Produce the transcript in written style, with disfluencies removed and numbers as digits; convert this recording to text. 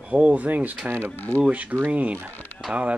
Whole thing's kind of bluish green. Oh,